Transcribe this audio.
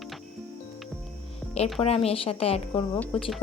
এরপরে আমি এর সাথে অ্যাড করব কুচি।